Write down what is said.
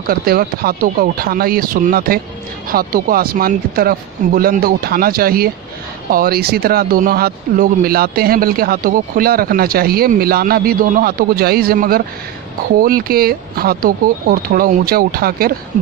करते वक्त हाथों का उठाना ये सुन्नत है। हाथों को आसमान की तरफ बुलंद उठाना चाहिए और इसी तरह दोनों हाथ लोग मिलाते हैं, बल्कि हाथों को खुला रखना चाहिए। मिलाना भी दोनों हाथों को जायज़ है, मगर खोल के हाथों को और थोड़ा ऊंचा उठाकर।